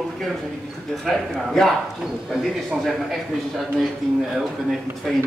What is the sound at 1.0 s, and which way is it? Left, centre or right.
Speech, centre.